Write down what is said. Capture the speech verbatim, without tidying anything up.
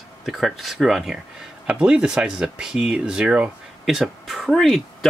The correct screw on here. I believe the size is a P zero. It's a pretty